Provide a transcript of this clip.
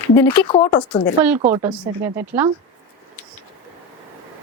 దీనికి కోట్ వస్తుంది ఇలా. ఫుల్ కోట్ వస్తుంది కదా ఇట్లా.